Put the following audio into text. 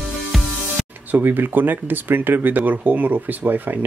So we will connect this printer with our home or office Wi-Fi.